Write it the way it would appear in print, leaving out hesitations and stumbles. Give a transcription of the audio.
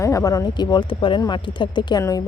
আবার অনেকেই বলতে পারেন মাটি থাকতে কেনই।